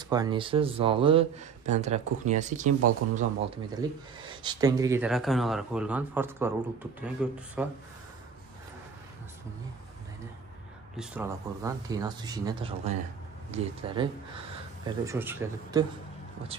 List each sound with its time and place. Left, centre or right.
0.1 s speech: centre
11.0 s speech: centre
14.9 s speech: centre